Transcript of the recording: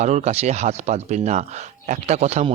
কারোর কাছে হাত পাতবেন না। একটা কথা।